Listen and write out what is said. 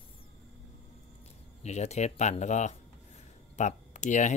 เดี๋ยวจะ test ปั่นแล้วก็ ปรับเกียร์ให้